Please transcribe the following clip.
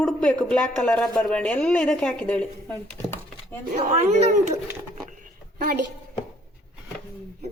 ಹುಡುಕ್ಬೇಕು black colour rubber band ಎಲ್ಲ ಇದಕ್ಕೆ ಹಾಕಿದ್ದಾಳೆ ನೋಡಿ. ಎಂತ? ಒಂದುಂಟು ನೋಡಿ.